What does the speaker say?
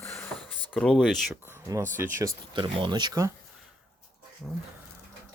З кроличок у нас є чисто термоночка.